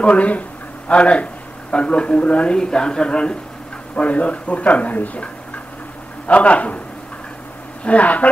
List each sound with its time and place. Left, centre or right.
0.0 s speech: left
4.0 s speech: left
7.8 s speech: left